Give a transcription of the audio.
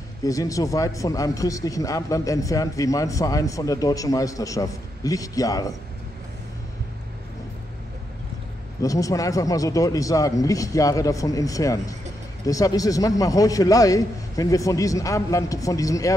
Wir sind so weit von einem christlichen Abendland entfernt wie mein Verein von der deutschen Meisterschaft. Lichtjahre. Das muss man einfach mal so deutlich sagen. Lichtjahre davon entfernt. Deshalb ist es manchmal Heuchelei, wenn wir von diesem Abendland, von diesem